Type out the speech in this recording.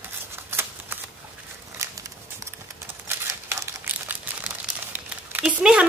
इसमें हम